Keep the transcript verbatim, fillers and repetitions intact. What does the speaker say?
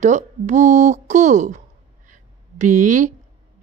Untuk buku. B.